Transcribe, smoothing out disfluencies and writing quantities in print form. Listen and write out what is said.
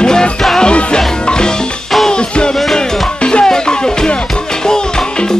10,000. It's 7 a.m. My nigga Pep.